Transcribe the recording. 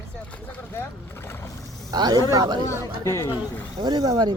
আরে বাবা রে বাবা, ওরে বাবা রে।